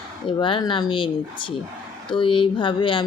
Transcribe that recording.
এবার নামিয়ে নিচ্ছি। তো এইভাবে আমি।